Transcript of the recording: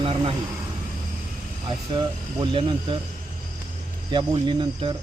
नाही असं बोलल्यानंतर, त्या बोलणीनंतर.